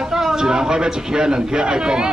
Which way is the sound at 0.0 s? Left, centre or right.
Centre.